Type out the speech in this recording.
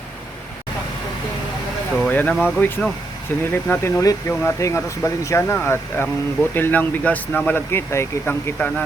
So ayan na mga gawiks, no. Sinilip natin ulit yung ating arroz valenciana at ang butil ng bigas na malagkit ay kitang kita na.